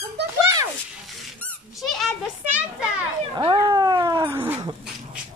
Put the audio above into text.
Wow! She at the center. Ah.